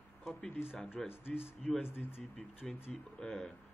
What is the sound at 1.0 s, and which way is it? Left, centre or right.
A man's voice, left.